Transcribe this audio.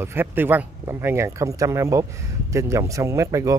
Festival năm 2024 trên dòng sông Mekong.